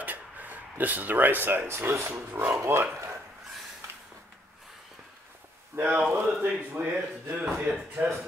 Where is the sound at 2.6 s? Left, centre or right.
Right.